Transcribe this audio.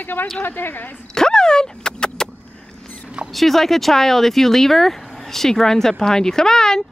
I want to go out there, guys. Come on. She's like a child. If you leave her, she runs up behind you. Come on.